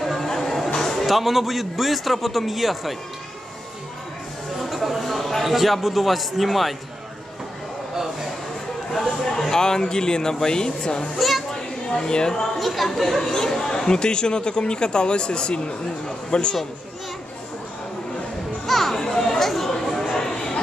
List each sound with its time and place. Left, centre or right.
0.0 s a sound: centre
1.0 s a man's voice: centre
4.6 s a sound: centre
5.4 s a man's voice: centre
7.9 s a sound: centre
8.9 s speech: centre
11.1 s a child's voice: centre
11.9 s speech: left
12.5 s a man's voice: centre
13.0 s a man's voice: centre; by 16.5 s left
18.7 s children playing: centre
18.9 s children playing: left
19.4 s a sound: centre
20.2 s bow-wow: centre